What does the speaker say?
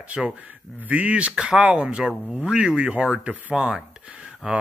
So these columns are really hard to find.